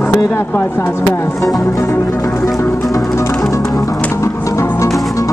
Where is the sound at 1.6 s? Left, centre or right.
Left.